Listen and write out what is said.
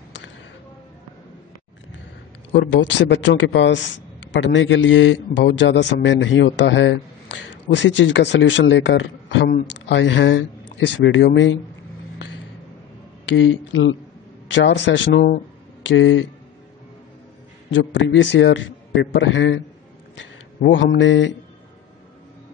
और बहुत से बच्चों के पास पढ़ने के लिए बहुत ज़्यादा समय नहीं होता है। उसी चीज़ का सलूशन लेकर हम आए हैं इस वीडियो में कि 4 सेशनों के जो previous year paper हैं वो हमने।